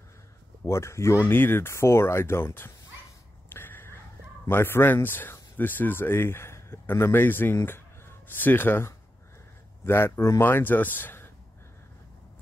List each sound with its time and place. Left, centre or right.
0.7 s speech: left
3.4 s a sound: left
4.5 s speech: left
10.4 s speech: left